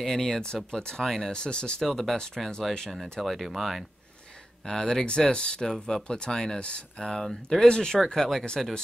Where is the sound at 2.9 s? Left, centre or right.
Centre.